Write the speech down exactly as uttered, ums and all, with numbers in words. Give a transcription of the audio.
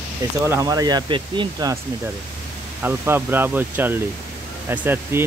ऐसा वाला हमारा यहाँ पे तीन ट्रांसमीटर है, अल्फा ब्रावो चार्ली, ऐसा तीन।